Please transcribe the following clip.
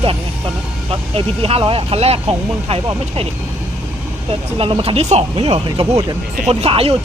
แบบไงตอนนั้นตอน APC 500อ่ะคันแรกของเมืองไทยเปล่าไม่ใช่ดิ แต่เรามันคันที่สองไม่ใช่เหรอเห็นเขาพูดกัน คนขายอยู่